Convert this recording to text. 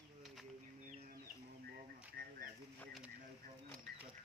យើងមានអ្នកមុំមុំអាកៅអាយិនអីនៅផងគាត់។